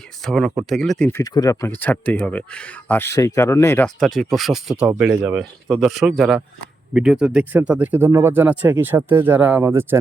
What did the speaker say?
স্থাপনা করতে গেলে 3 ফিট করে আপনাকে ছাড়তেই হবে, আর সেই কারণে এই রাস্তাটির প্রশস্ততাও বেড়ে যাবে। তো দর্শক, যারা ভিডিওতে দেখছেন তাদেরকে ধন্যবাদ জানাচ্ছি। একই সাথে যারা আমাদের চ্যানেল